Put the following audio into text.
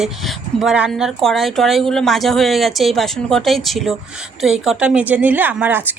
বা রান্নার কড়াই টড়াইগুলো মাজা হয়ে গেছে, এই বাসন কটাই ছিল। তো এই কটা মেজে নিলে আমার আজকে।